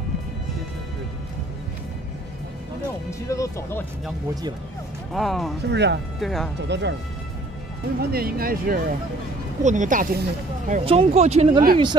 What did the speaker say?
现在我们其实都走到锦江国际了，啊，是不是啊？对啊，走到这儿了。和平饭店应该是过那个大钟那，还有中过去那个绿色。